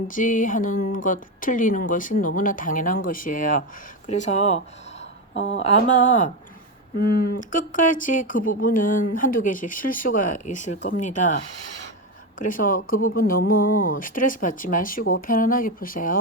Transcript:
인지하는 것, 틀리는 것은 너무나 당연한 것이에요. 그래서 아마 끝까지 그 부분은 한두 개씩 실수가 있을 겁니다. 그래서 그 부분 너무 스트레스 받지 마시고 편안하게 보세요.